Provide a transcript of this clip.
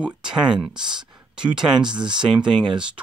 Tens. 2 tens is the same thing as